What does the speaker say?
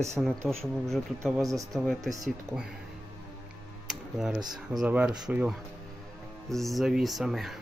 На те, щоб вже тут застелити сітку. Зараз завершую з завісами.